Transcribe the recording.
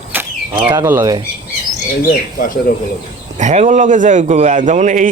কাকর লগে? এই যে পাশের ওগুলো। হ্যাঁ, লগে যেমন এই।